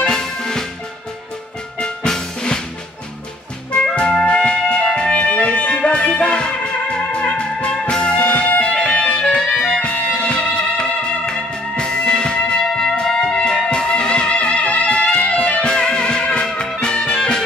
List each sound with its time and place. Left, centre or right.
0.1 s music: centre
1.8 s music: centre
3.9 s music: centre